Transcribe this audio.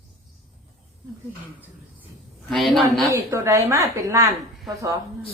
ให้น้ำหนัก งวดนี้ตัวใดมาเป็นล้านพศ